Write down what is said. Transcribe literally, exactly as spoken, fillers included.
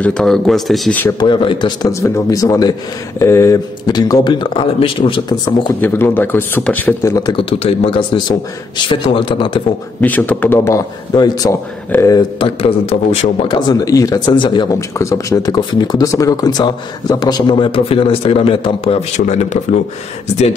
Że ta Gwen Stacy się pojawia i też ten zwenomizowany e, Green Goblin, ale myślę, że ten samochód nie wygląda jakoś super świetnie, dlatego tutaj magazyny są świetną alternatywą, mi się to podoba. No i co? E, tak prezentował się magazyn i recenzja. Ja wam dziękuję za obejrzenie tego filmiku do samego końca. Zapraszam na moje profile na Instagramie, tam pojawi się na jednym profilu zdjęcie.